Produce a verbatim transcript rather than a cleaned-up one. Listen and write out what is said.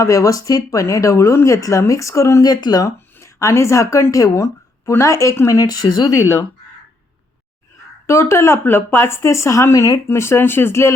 व्यवस्थितपणे ढवळून घेतलं, मिक्स करून घेतलं आणि झाकण ठेवून पुन्हा एक मिनिट शिजू दिलं. टोटल आपलं पाच ते सहा मिनिट मिश्रण शिजलेलं.